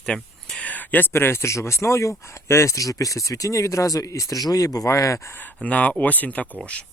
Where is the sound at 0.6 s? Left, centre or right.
Left.